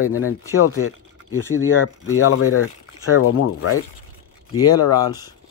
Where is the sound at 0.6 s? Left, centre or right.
Left.